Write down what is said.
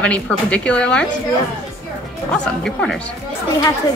Any perpendicular lines? Yeah. Awesome, your corners. You have to.